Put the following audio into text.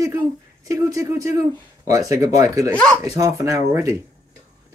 Tickle, tickle, tickle, tickle. Right, say goodbye, because it's half an hour already.